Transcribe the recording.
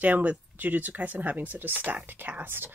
With Jujutsu Kaisen having such a stacked cast.